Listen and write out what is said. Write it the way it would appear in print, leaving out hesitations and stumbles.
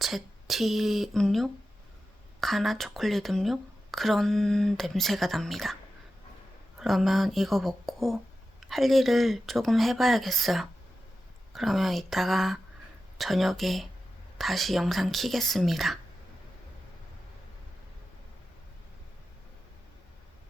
제티 음료? 가나 초콜릿 음료? 그런 냄새가 납니다. 그러면 이거 먹고 할 일을 조금 해봐야겠어요. 그러면 이따가 저녁에 다시 영상 키겠습니다.